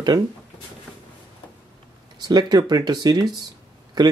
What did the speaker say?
Button. Select your printer series, click.